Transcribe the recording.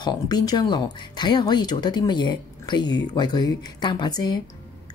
旁邊張羅，睇下可以做得啲乜嘢，譬如為佢擔把遮。